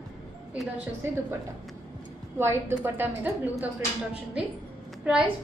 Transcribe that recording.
ఇది వచ్చేసి దుపట్టా, వైట్ దుపట్టా మీద బ్లూతో ప్రింట్ వచ్చింది. ప్రైస్.